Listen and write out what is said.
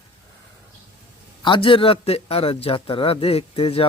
আজ রাতে আর যাত্রা দেখতে যাব।